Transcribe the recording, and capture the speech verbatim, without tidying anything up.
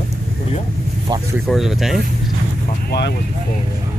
What do you got? Fuck, three quarters of a tank? Well, I wasn't full. Yeah.